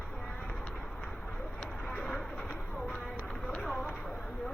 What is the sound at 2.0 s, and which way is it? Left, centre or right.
Vehicle, left.